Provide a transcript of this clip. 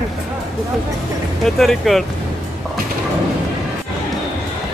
Это рекорд.